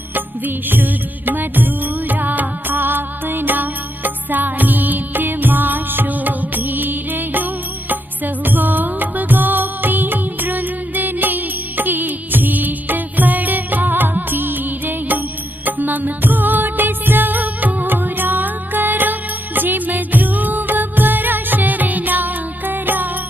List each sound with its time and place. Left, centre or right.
0.7 s music: right
8.5 s music: right